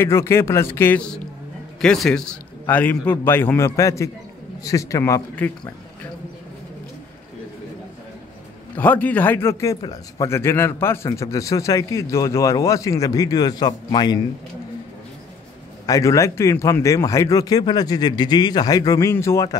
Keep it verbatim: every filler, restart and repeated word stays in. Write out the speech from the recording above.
Hydrocephalus case, cases are improved by homeopathic system of treatment. What is hydrocephalus? For the general persons of the society, those who are watching the videos of mine, I do like to inform them hydrocephalus is a disease. Hydro means water.